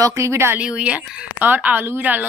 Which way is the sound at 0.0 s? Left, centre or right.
Right.